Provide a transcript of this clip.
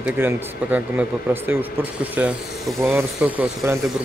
Tikrint pakankamai paprastai, užpurškus čia kokiu nors tokio, supranti,